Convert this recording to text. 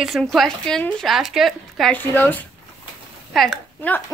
Some questions. Ask it. Can I see those? Okay. No.